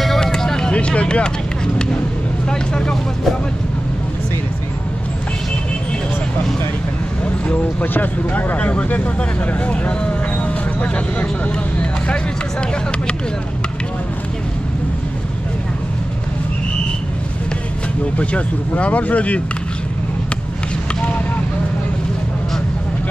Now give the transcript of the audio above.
نشته بیا. یو 50 روپو راکړه. یو 50 روپو. برابر شو جی.